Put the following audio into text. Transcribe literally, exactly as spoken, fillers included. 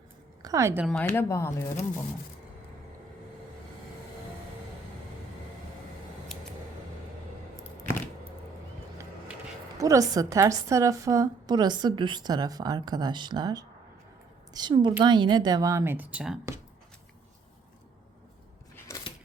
Kaydırmayla bağlıyorum bunu. Burası ters tarafı, burası düz tarafı arkadaşlar. Şimdi buradan yine devam edeceğim.